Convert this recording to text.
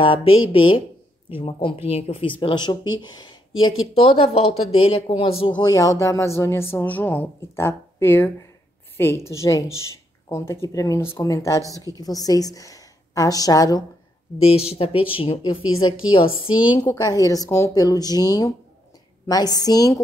Da B&B, de uma comprinha que eu fiz pela Shopee. E aqui toda a volta dele é com o azul royal da Amazônia São João. E tá perfeito, gente. Conta aqui pra mim nos comentários o que que vocês acharam deste tapetinho. Eu fiz aqui, ó, 5 carreiras com o peludinho, mais 5